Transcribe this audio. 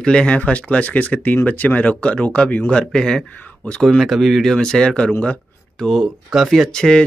निकले हैं first class के, इसके 3 बच्चे मैं रोका भी हूँ, घर पे हैं, उसको भी मैं कभी वीडियो में शेयर करूँगा। तो काफ़ी अच्छे।